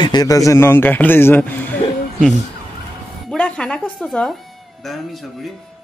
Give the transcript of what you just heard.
यता चाहिँ नङ काट्दैछ। बुढा, खाना कस्तो छ? दामी छ बुढी।